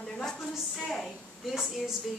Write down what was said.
They're not going to say, this is